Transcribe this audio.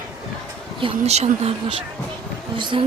Yanlış anlarlar. O yüzden.